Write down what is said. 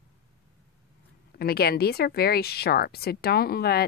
And again, these are very sharp, so don't let